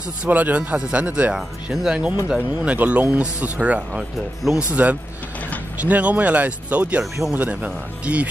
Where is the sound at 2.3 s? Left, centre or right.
Right.